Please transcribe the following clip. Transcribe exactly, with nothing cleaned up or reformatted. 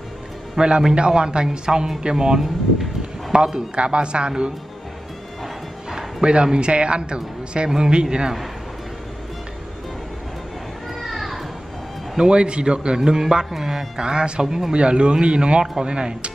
Vậy là mình đã hoàn thành xong cái món bao tử cá ba sa nướng. Bây giờ mình sẽ ăn thử xem hương vị thế nào. Lúc ấy thì được nưng bát cá sống, bây giờ nướng đi nó ngót có thế này.